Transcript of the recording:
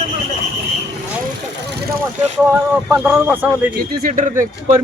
15 बसवले. किती सीटर?